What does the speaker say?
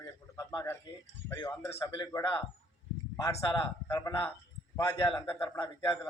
పద్మ గారికి మరియు అందరి సభ్యులకు కూడా పాఠశాల తరపున, ఉపాధ్యాయులందరి తరపున, విద్యార్థుల.